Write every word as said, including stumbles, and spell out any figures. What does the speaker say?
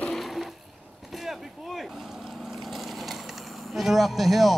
Yeah, big boy. Further up the hill.